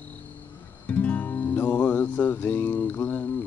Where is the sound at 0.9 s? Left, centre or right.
Centre.